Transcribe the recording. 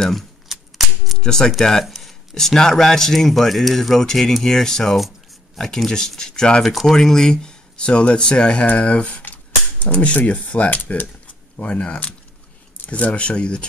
Them just like that. It's not ratcheting, but it is rotating here, so I can just drive accordingly. So let's say I have, let me show you a flat bit. Why not? Because that'll show you the